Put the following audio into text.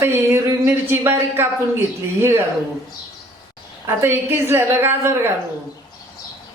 ही हिरवी मिरची बारीक कापून घेतली, ही घालू. आता ही किसलेलं गाजर घालू.